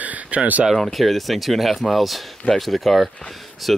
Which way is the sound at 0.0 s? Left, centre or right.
Right.